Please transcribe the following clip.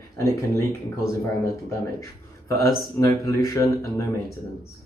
and it can leak and cause environmental damage. For us, no pollution and no maintenance.